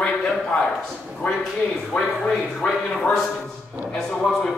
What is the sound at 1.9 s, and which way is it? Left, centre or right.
A man's voice, centre.